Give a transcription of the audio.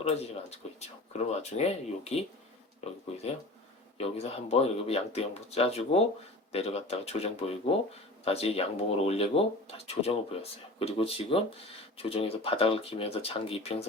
떨어지지가 않고 있죠. 그런 와중에 여기 보이세요? 여기서 한번 이렇게 양대 양봉 짜주고 내려갔다가 조정 보이고 다시 양봉으로 올리고 다시 조정을 보였어요. 그리고 지금 조정에서 바닥을 기면서 장기 이평선.